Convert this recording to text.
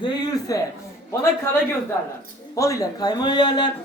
Gülse, bana kara göz derler. Bal ile kaymağı yerler.